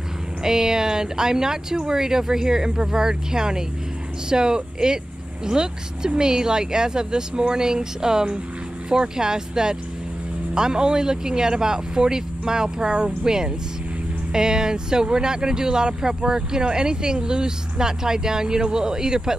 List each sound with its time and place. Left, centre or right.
0.4 s speech: centre